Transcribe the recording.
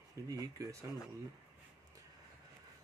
இது ஈக்குவேஷன் 1.